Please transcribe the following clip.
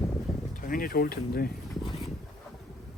당연히 좋을 텐데.